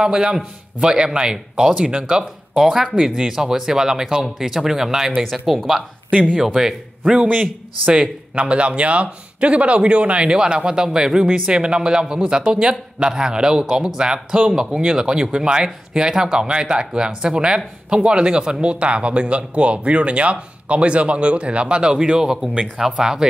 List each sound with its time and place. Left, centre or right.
0.0 s a man's voice: right
2.5 s speech: centre
6.3 s speech: centre
7.8 s a man's voice: right